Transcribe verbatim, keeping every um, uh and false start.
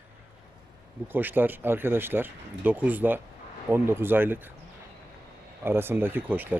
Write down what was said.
Bu koçlar arkadaşlar dokuz ile on dokuz aylık arasındaki koçlar.